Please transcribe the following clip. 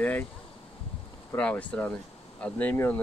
С правой стороны одноименный.